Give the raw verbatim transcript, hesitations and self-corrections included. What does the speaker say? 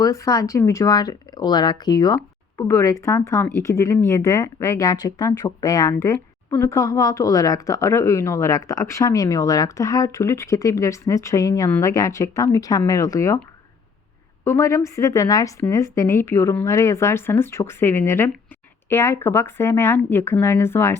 Sadece mücver olarak yiyor. Bu börekten tam iki dilim yedi ve gerçekten çok beğendi. Bunu kahvaltı olarak da, ara öğün olarak da, akşam yemeği olarak da her türlü tüketebilirsiniz. Çayın yanında gerçekten mükemmel oluyor. Umarım siz de denersiniz. Deneyip yorumlara yazarsanız çok sevinirim. Eğer kabak sevmeyen yakınlarınız varsa